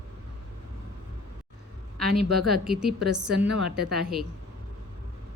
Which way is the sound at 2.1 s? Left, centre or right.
Right.